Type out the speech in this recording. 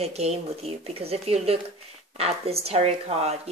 A game with you, because if you look at this tarot card,